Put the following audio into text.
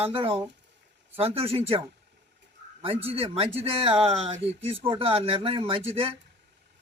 అందరం సంతోషించాం. మంచిదే, మంచిదే, అది తీసుకోవటం, ఆ నిర్ణయం మంచిదే.